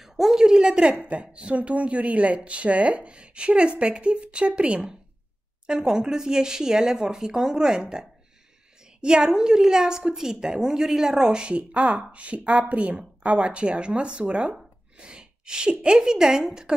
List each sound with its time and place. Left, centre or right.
0.0 s a woman's voice: centre
8.8 s a sound: centre
9.3 s a woman's voice: centre